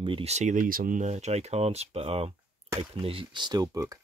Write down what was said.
Really see these on the Jcards, but I'll open the steelbook.